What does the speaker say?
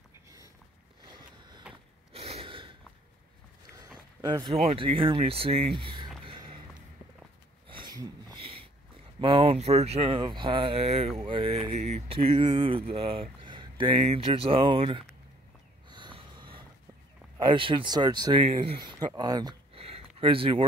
If you want to hear me sing my own version of Highway to the Danger Zone, I should start singing on Crazy World.